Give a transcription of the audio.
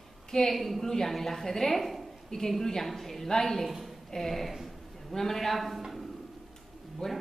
Que incluyan el ajedrez y que incluyan el baile, de alguna manera, bueno,